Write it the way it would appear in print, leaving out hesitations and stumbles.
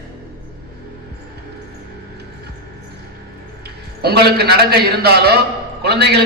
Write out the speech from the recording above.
உங்களுக்கு நடக்க இருந்தாலோ குழந்தைகளுக்கு.